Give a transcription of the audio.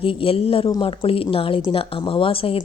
ಎಲ್ಲರೂ ಮಾಡ್ಕೊಳ್ಳಿ. ನಾಳೆ ದಿನ ಅಮಾವಾಸ್ಯೆ ಇದೆ.